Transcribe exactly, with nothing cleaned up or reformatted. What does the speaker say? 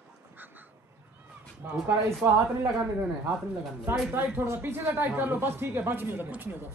ऊपर इसको हाथ नहीं लगाने देना है, हाथ नहीं लगाने। टाइट टाइट थोड़ा सा पीछे से टाइट कर लो बस, ठीक है, बस नहीं होता, कुछ नहीं होता।